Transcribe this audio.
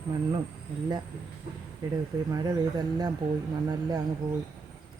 മണ്ണും എല്ലാം ഇവിടെ ഇപ്പോൾ ഈ മഴ പെയ്തെല്ലാം പോയി, മണ്ണെല്ലാം അങ്ങ് പോയി.